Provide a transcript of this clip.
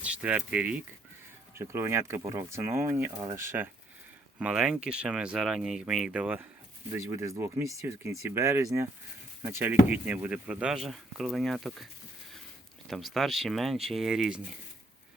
Четвертий рік. Вже кроленятка провакциновані, але ще маленькі, ще ми зарані їх давали, десь буде з 2 місяців, в кінці березня, в началі квітня буде продажа кроленяток. Там старші, менші, є різні.